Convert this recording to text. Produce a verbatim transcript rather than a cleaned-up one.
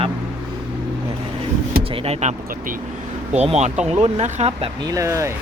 ใช้ได้ตามปกติ หัวหมอนตรงรุ่นนะครับ แบบนี้เลย